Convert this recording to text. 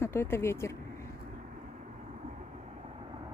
То это ветер.